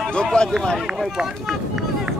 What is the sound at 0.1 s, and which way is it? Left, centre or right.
Speech, centre.